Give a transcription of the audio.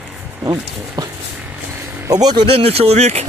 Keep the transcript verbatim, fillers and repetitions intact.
А от один чоловік.